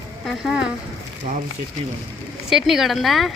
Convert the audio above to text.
ఆహా. బాబు చట్నీ కూడా. చట్నీ కూడా ఉందా?